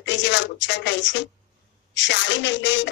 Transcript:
જેવા ગુચ્છા થાય છે. શાલીન એટલે.